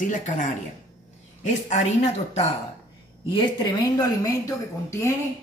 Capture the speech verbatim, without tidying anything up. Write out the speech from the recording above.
Islas Canarias. Es harina tostada y es tremendo alimento que contiene.